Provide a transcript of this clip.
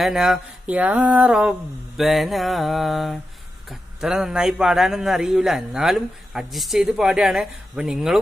യാ റബ്ബന. അത്ര നന്നായി പാടാനൊന്നും അറിയൂല, എന്നാലും അഡ്ജസ്റ്റ് ചെയ്ത് പാടുകയാണ്. അപ്പൊ നിങ്ങളും.